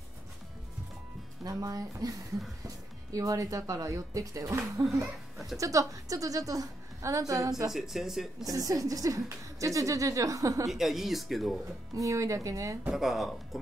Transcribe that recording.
名前言われたから寄ってきたよ。ちょっとちょっとちょっと、あなたあなた。先生、先生、ちょちょちょちょちょちょちょ。いや、いいですけど。匂いだけね。なんか。